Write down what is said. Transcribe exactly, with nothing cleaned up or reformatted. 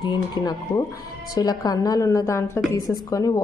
దీనికి నాకు. సో ఇలా కన్నాలు ఉన్న దాంట్లో తీసేసుకొని.